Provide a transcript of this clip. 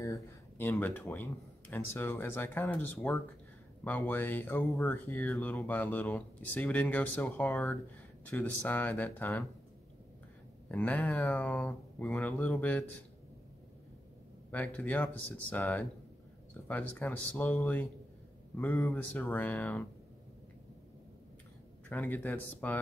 In between. And so as I kind of just work my way over here little by little, you see we didn't go so hard to the side that time. And now we went a little bit back to the opposite side. So if I just kind of slowly move this around, trying to get that spot.